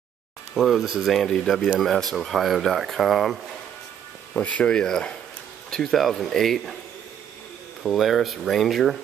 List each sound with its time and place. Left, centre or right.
0.6 s speech: centre
1.2 s speech: centre
4.3 s speech: left; by 6.8 s centre
7.8 s speech: centre